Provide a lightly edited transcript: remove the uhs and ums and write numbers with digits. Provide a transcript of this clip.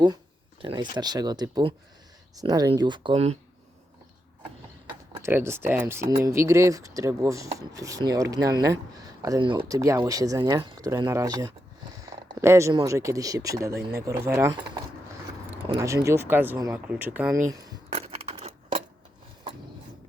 Czy najstarszego typu, z narzędziówką, które dostałem z innym Wigry, które było w sumie oryginalne, a ten miał te białe siedzenie, które na razie leży, może kiedyś się przyda do innego rowera. O, narzędziówka z dwoma kluczykami.